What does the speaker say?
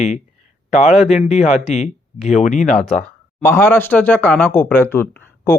टाळदिंडी हाती घेऊनी नाचा. महाराष्ट्राच्या कानाकोपऱ्यातून.